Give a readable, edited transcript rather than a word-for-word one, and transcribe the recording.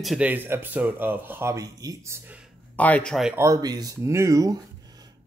In today's episode of Hobby Eats, I try Arby's new